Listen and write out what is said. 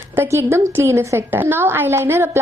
ताकि एकदम clean effect आए। Now eyeliner.